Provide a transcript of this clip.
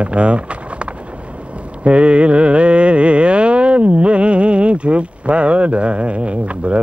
Now. Hey, lady, I've been to paradise, but